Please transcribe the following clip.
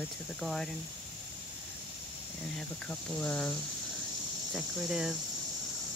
To the garden and have a couple of decorative.